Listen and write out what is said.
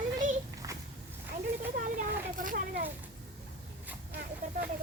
അതിന്റെ ഉള്ളിൽ കൂടെ കാലിടാൻ, കൂടെ കാലിടാൻ. ആ, ഇപ്പുറത്തോട്ടേക്ക്.